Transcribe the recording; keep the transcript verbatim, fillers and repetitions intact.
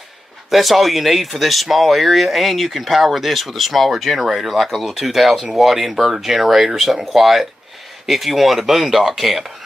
That's all you need for this small area, and you can power this with a smaller generator, like a little two thousand watt inverter generator, something quiet, if you want a boondock camp.